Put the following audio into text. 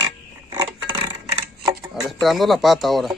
Ahora esperando la pata ahora.